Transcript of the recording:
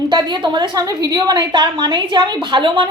দিয়ে তোমাদের সামনে ভিডিও বানাই, তার মানেই যে আমি ভালো মানুষ।